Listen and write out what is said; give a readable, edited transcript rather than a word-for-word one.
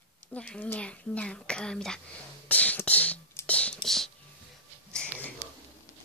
냥냥냥 갑니다.